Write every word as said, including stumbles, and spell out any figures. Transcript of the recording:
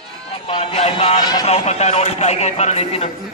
मार दिया इस बार, खतरा हो सकता है non strike and पर, लेकिन।